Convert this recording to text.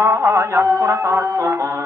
やっこらさっとこ。